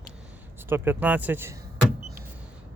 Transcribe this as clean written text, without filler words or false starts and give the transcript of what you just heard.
115.